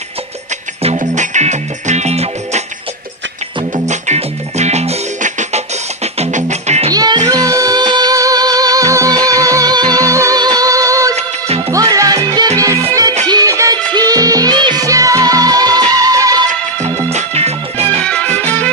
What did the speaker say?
یه روز برنده مثل تیغ تیشه.